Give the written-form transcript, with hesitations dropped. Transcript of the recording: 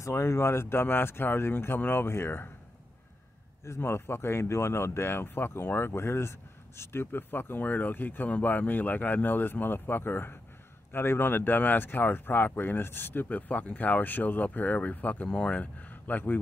The only reason why this dumbass coward's even coming over here. This motherfucker ain't doing no damn fucking work, but here this stupid fucking weirdo keep coming by me like I know this motherfucker. Not even on the dumbass coward's property, and this stupid fucking coward shows up here every fucking morning like we